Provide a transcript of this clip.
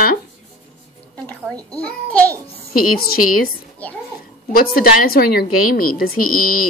Huh? He eats cheese. He eats cheese? Yeah. What's the dinosaur in your game eat? Does he eat